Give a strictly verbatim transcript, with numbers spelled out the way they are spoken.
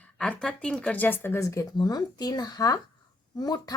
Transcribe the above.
अर्थात तीनकडे जास्त गजगे आहेत, म्हणून तीन हा मोठा.